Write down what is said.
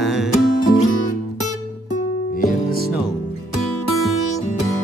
In the snow.